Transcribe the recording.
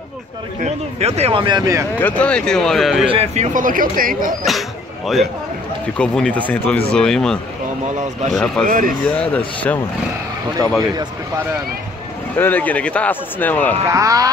Eu tenho uma 66. Eu também tenho uma 66. O Jefinho falou que eu tenho, então eu tenho. Olha, ficou bonito esse retrovisor, hein, mano. Vamos lá os bastidores. Rapaziada, chama. Como tá o bagulho? Se preparando. Cadê o neguinho? Neguinho tá no cinema lá.